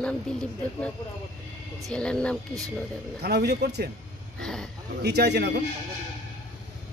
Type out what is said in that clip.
নাম দিলীপ দেবনাথ, ছেলের নাম কৃষ্ণ দেবনাথ। থানা অভিযোগ করছেন? হ্যাঁ। কি চাইছেন এখন?